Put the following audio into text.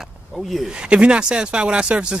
Oh yeah. If you're not satisfied with our services,